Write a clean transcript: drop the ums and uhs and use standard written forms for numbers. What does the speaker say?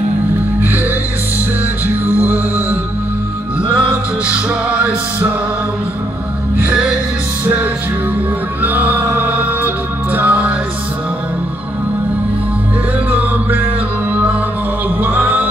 Hey, you said you would love to try some. Hey, you said you would love to die some. In the middle of a world.